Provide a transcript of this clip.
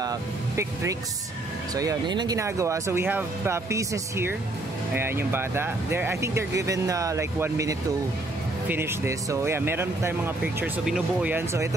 Pictrix. So yun ang ginagawa. So we have pieces here. Ayan yung bata. I think they're given like 1 minute to finish this. So yeah, meron tayong mga pictures. So binubuo yan. So ito.